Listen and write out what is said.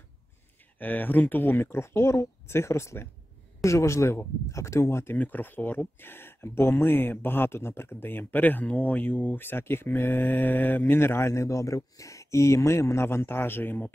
ґрунтову мікрофлору цих рослин. Дуже важливо активувати мікрофлору, бо ми багато, наприклад, даємо перегною, всяких мінеральних добрив, і ми навантажуємо.